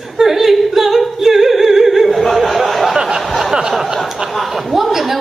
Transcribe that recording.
Really love you. Wonga.